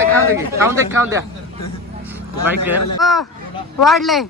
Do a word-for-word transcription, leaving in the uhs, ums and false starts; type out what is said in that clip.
खाऊन दे, खाऊन दे, खाऊन द्या. तू काय कर. वाढलंय.